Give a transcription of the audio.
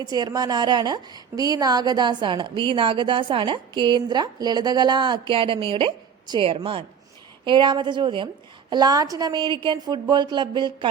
Chairman ആരാണ്? V Nagadas ആണ്. V Nagadas ആണ് കേന്ദ്ര ലളിതകലാ അക്കാദമിയുടെ ചെയർമാൻ. ഏഴാമത്തെ ചോദ്യം, Latin American football ക്ലബിൽ